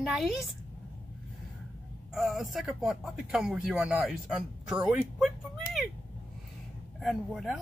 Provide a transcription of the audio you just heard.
Nice. Second one, I'll be coming with you, Anais and Curly. Wait for me! And what else?